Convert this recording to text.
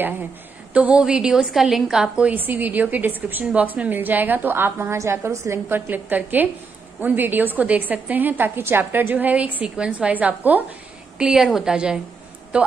है। तो वो वीडियोस का लिंक आपको इसी वीडियो के डिस्क्रिप्शन बॉक्स में मिल जाएगा, तो आप वहां जाकर उस लिंक पर क्लिक करके उन वीडियोस को देख सकते हैं, ताकि चैप्टर जो है एक सीक्वेंस वाइज आपको क्लियर होता जाए। तो।